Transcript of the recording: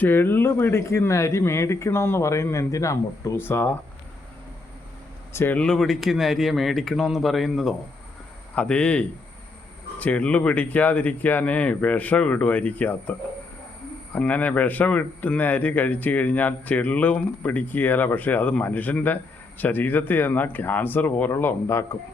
ചെള്ള് പിടിക്കുന്ന അരി മേടിക്കണമെന്ന് പറയുന്ന എന്തിനാ മുട്ടൂസ? ചെള്ള് പിടിക്കുന്ന അരിയെ മേടിക്കണമെന്ന് പറയുന്നതോ? അതേ, ചെള്ള് പിടിക്കാതിരിക്കാനേ വിഷം ഇടും അരിക്കകത്ത്. അങ്ങനെ വിഷമിട്ടുന്ന അരി കഴിച്ചു കഴിഞ്ഞാൽ ചെള്ളും പിടിക്കുകയില്ല. പക്ഷേ അത് മനുഷ്യന്റെ ശരീരത്തിൽ ചെന്നാൽ ക്യാൻസർ പോലുള്ള ഉണ്ടാക്കും.